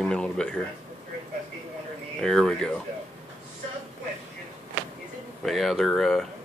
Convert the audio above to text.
In a little bit here. There we go. But yeah, they're